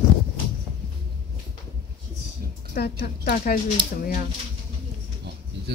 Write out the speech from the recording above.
大概是怎么样？哦，你这。